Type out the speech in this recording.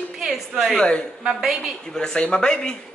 Pissed, like, my baby. You better save my baby.